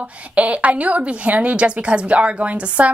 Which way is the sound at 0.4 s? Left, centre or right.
Right.